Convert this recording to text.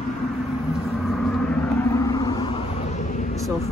So.